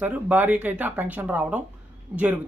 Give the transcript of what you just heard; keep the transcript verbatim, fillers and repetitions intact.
భార్యకైతే ఆ పెన్షన్ రావడం జరుగుతుంది.